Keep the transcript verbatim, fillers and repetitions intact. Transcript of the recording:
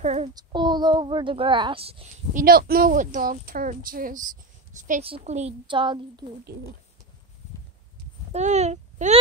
Turds all over the grass. If you don't know what dog turds is, it's basically doggy doo-doo.